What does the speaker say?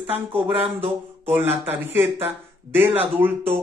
Están cobrando con la tarjeta del adulto.